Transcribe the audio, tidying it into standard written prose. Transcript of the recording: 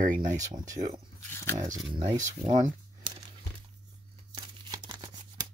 Very nice one, too. That is a nice one.